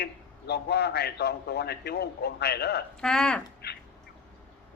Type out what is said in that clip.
หลวงพ่อให้สองตัวในที่วงกลมให้เด้อ ค่ะ